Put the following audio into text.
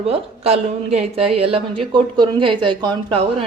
कालवून घ्यायचं आहे याला, म्हणजे कोट करून घ्यायचं आहे कॉर्नफ्लॉवर.